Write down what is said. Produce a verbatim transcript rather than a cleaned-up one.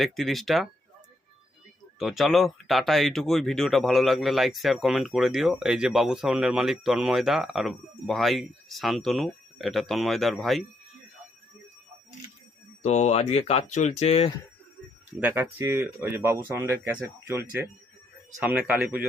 একত্রিশটা। তো চলো টাটা, এইটুকুই। ভিডিওটা ভালো লাগলে like, share, comment করে দিও। এই যে বাবু সাউন্ডের মালিক তন্ময়দা আর ভাই শান্তনু, এটা তন্ময়দার ভাই। তো আজকে কাজ চলছে, দেখাচ্ছি। ওই যে বাবু সাউন্ডের ক্যাসেট চলছে, সামনে কালী পুজো।